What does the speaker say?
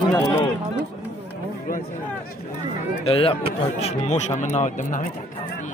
Боло. Чумоша ман надам намедонам.